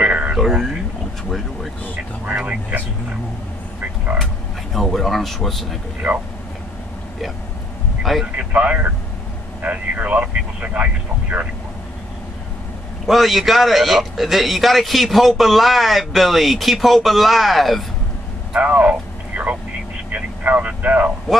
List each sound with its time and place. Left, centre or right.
0.0 s a sound: right
0.4 s a man's voice: centre
2.2 s speech: right
4.7 s a man's voice: centre
8.0 s speech: centre
8.4 s speech: right
13.0 s a man's voice: centre
18.5 s a sound: right
20.1 s vehicle: right